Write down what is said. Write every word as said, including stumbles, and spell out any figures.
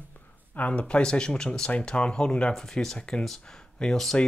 and the PlayStation button at the same time, hold them down for a few seconds, and you'll see